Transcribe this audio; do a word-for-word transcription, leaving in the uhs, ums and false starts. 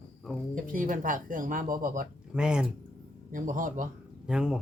โอ้ เอฟ ซี เพิ่นฝากเครื่องมาบ่บ่บอด แม่น ยังบ่ฮอดบ่ ยังบ่